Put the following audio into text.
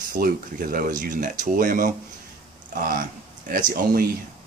Fluke because I was using that tool ammo. And that's the only